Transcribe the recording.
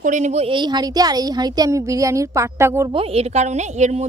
করে নেব এই হাঁড়িতে, আর এই হাঁড়িতে আমি বিরিয়ানির পাটটা করব। এর কারণে এর মধ্যে।